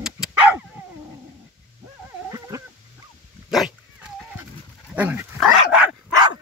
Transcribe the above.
Dai.